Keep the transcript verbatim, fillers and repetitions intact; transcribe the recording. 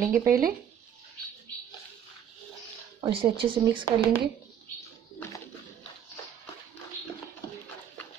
लेंगे पहले और इसे अच्छे से मिक्स कर लेंगे।